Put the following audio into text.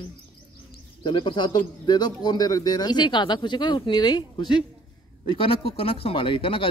चले प्रसाद तो दे दो, कौन दे रहा है? इसे कहा था खुशी, कोई उठ नहीं रही। खुशी कनक को, कनक संभालेगी, कनक।